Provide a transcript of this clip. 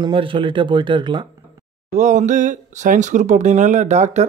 இந்த மாதிரி சொல்லிகிட்டே போயிட்டே இருக்கலாம். பொதுவாக வந்து சயின்ஸ் குரூப் அப்படின்னால டாக்டர்.